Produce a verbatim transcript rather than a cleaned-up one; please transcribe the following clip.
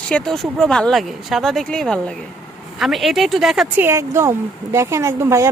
সে তো শুভ্র ভাল লাগে, সাদা দেখলেই ভাল লাগে। আমি এটা একটু দেখাচ্ছি, একদম দেখেন একদম ভাইয়া।